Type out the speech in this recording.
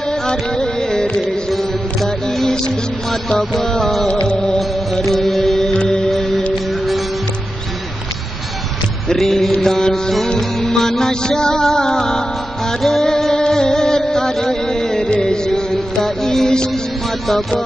اریر، ریشن تا عشق متبہ اریر۔ رندان سم نشہ اریر، اریر، ریشن تا عشق متبہ۔